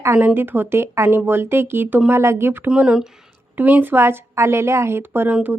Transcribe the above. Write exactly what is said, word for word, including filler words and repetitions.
आनंदित होते आणि बोलते की तुम्हाला गिफ्ट म्हणून ट्विन्स वॉच आलेले आहेत, परंतु.